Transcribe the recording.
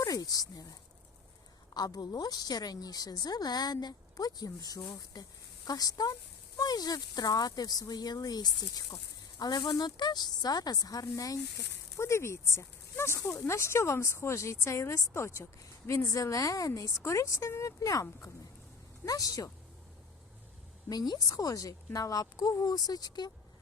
Коричневе. А було ще раніше зелене, потім жовте. Каштан майже втратив своє листячко, але воно теж зараз гарненьке. Подивіться, на що вам схожий цей листочок? Він зелений, з коричневими плямками. На що? Мені схожий на лапку гусочки.